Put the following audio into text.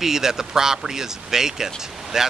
That the property is vacant.